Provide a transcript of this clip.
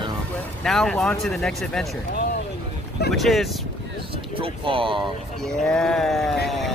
Now on to the next adventure, which is Central Park. Yeah.